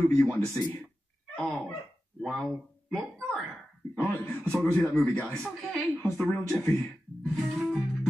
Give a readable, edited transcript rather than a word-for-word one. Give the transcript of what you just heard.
Movie you wanted to see. Oh, well, all right. All right, let's all go see that movie, guys. Okay. How's the real Jeffy?